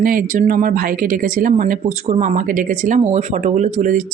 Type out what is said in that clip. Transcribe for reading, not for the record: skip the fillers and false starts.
এর জন্য আমার ভাইকে ডেকেছিলাম, মানে পুচকুর মামাকে ডেকেছিলাম, ও ওই ফটোগুলো তুলে দিচ্ছে।